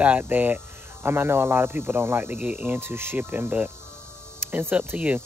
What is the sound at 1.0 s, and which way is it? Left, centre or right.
Cricket, right.